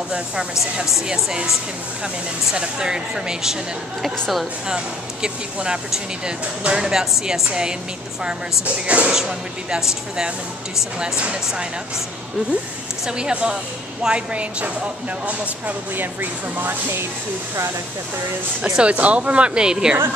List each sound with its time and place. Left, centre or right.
0.9 s speech: centre
2.5 s speech: centre
4.0 s a woman's voice: centre
4.6 s speech: centre
8.8 s speech: right
9.1 s speech: centre
11.0 s speech: right
13.1 s speech: centre; by 17.0 s right
18.6 s speech: right